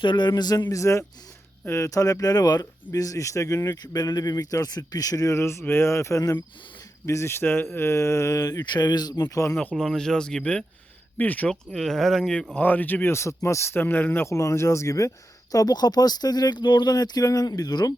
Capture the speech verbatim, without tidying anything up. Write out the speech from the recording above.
Müşterilerimizin bize e, talepleri var. Biz işte günlük belirli bir miktar süt pişiriyoruz veya efendim biz işte e, üç eviz mutfağında kullanacağız gibi birçok e, herhangi harici bir ısıtma sistemlerinde kullanacağız gibi. Tabi bu kapasite direkt doğrudan etkilenen bir durum.